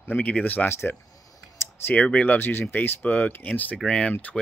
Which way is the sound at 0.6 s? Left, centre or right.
Left.